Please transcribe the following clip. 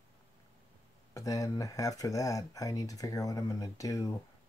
But then after that, I need to figure out what I'm going to do.